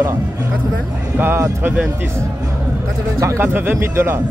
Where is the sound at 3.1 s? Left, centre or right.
Right.